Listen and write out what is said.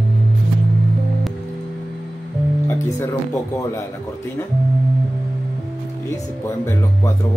Aquí cerré un poco la cortina y se pueden ver los cuatro.